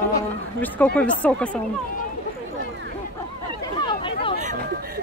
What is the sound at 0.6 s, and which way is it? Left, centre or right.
Speech, centre.